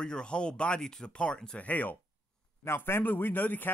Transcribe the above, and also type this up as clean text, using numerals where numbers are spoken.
Your whole body to depart into hell. Now, family, we know the